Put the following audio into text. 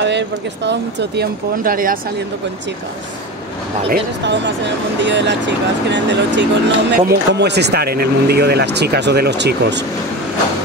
A ver, porque he estado mucho tiempo en realidad saliendo con chicas. Vale. Entonces he estado más en el mundillo de las chicas que en el de los chicos. No me ¿Cómo es estar en el mundillo de las chicas o de los chicos?